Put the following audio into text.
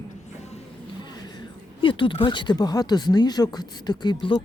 І тут, бачите, багато знижок. Це такий блок.